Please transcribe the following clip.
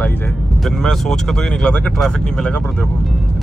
आई जाए। दिन में सोच कर तो ये निकला था कि ट्रैफिक नहीं मिलेगा, पर देखो।